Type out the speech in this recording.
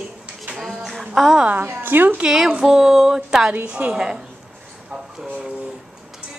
क्योंकि वो तारीख़ी है। आपको।